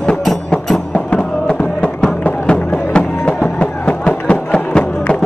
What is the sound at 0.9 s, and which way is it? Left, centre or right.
Music, centre.